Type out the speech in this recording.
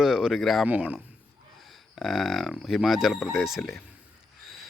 ഒരു ഗ്രാമമാണ് ഹിമാചൽ പ്രദേശിലെ.